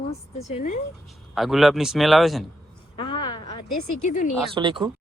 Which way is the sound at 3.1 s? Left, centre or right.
Left.